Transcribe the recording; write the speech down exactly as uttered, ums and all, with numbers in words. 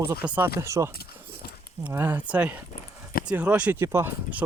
Записати, що е, цей, ці гроші, типа, що.